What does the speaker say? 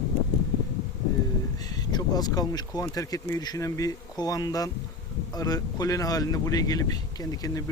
Çok az kalmış kovan terk etmeyi düşünen bir kovandan arı koloni halinde buraya gelip kendi kendine.